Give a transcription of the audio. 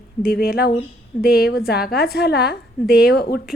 दिवे लावून देव जागा झाला, देव उठला.